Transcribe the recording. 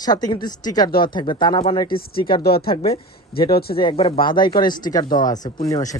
সাথে কিন্তু স্টিকার দেওয়া থাকবে, তানা বানার একটি স্টিকার দেওয়া থাকবে, যেটা হচ্ছে যে একবারে বাদাই করে স্টিকার দেওয়া আছে পূর্ণিমা।